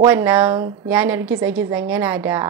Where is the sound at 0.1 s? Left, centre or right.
Centre.